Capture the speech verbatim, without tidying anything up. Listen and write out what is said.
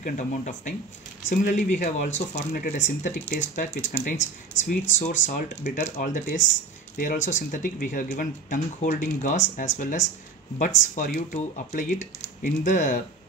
Amount of time. Similarly, we have also formulated a synthetic taste pack which contains sweet, sour, salt, bitter, all the tastes. They are also synthetic. We have given tongue holding gauze as well as buds for you to apply it in the